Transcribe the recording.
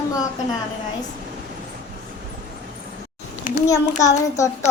നോക്കണാണ് guys. ഇനി നമുക്ക് അവനെ തൊട്ട്.